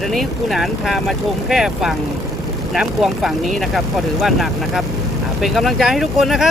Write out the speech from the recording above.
ตอนนี้คุณหนานพามาชมแค่ฝั่ง น้ำกวงฝั่งนี้นะครับ ก็ถือว่าหนักนะครับเป็นกำลังใจให้ทุกคนนะครับ